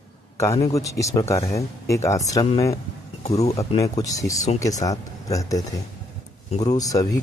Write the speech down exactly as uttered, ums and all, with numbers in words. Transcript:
कहानी कुछ इस प्रकार है। एक आश्रम में गुरु अपने कुछ शिष्यों के साथ रहते थे। गुरु सभी।